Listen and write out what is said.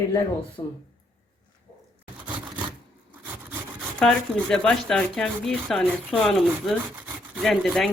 Seyirler olsun. Tarifimize başlarken bir tane soğanımızı rendeden